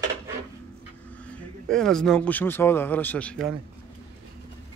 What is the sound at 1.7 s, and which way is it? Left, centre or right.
Speech, centre.